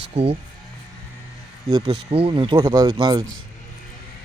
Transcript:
Піску. Є піску, не трохи навіть.